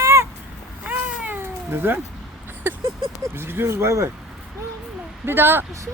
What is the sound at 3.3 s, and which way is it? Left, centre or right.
Speech, right.